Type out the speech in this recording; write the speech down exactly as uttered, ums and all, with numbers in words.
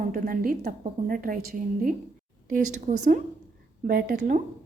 ఉంటుందండి, తప్పకుండా ట్రై చేయండి. టేస్ట్ కోసం బ్యాటర్లో.